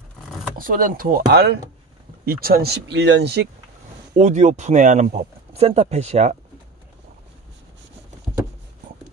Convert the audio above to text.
쏘렌토 R 2011년식 오디오 분해하는 법. 센터 fascia.